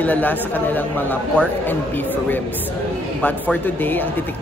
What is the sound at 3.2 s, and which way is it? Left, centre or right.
Speech, centre.